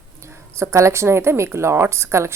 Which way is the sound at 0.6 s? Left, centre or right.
Right.